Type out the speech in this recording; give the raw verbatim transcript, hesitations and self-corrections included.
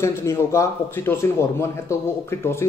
Change नहीं होगा। Oxytocin hormone है तो वो ऑक्सीटोसिन।